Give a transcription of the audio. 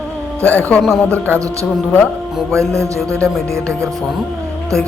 তো এখন আমাদের কাজ হচ্ছে বন্ধুরা, মোবাইলে যেহেতু এটা মিডিয়াটেকের ফোন, তো।